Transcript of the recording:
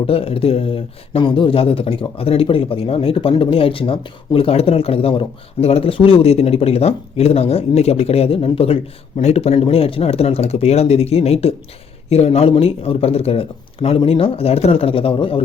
போட்டு எடுத்து நம்ம வந்து ஒரு ஜாதகத்தை கணிக்கிறோம். அதன் அடிப்படையில் பார்த்தீங்கன்னா நைட்டு 12 மணி ஆயிடுச்சுன்னா உங்களுக்கு அடுத்த நாள் கணக்கு தான் வரும். அந்த காலத்தில் சூரிய உதயத்தின் அடிப்படையில் தான் எழுதுனாங்க. இன்றைக்கி அப்படி கிடையாது. நண்பகல் நைட்டு 12 மணி ஆயிடுச்சுன்னா அடுத்த நாள் கணக்கு. இப்போ 7ஆம் தேதிக்கு நைட்டு 4 மணி அவர் பிறந்திருக்காரு. 4 மணினா அது அடுத்த நாள் கணக்கில் தான் வரும். அவர்.